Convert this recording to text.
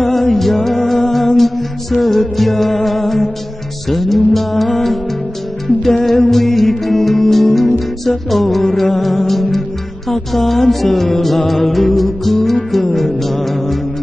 Yang setia, senyumlah dewiku seorang, akan selalu ku kenang.